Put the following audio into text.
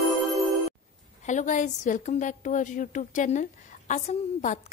Hello guys, welcome back to our YouTube channel. आज हम बात